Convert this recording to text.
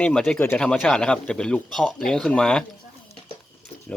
นี่มันจะเกิดจากธรรมชาตินะครับ จะเป็นลูกเพาะเลี้ยงขึ้นมา